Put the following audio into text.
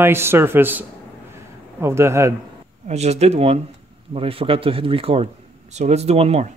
Nice surface of the head. I just did one, but I forgot to hit record. So let's do one more.